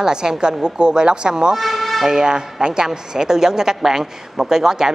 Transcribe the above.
Là xem kênh của Cua Vlog 61 thì bạn Trâm sẽ tư vấn cho các bạn một cái gói trả.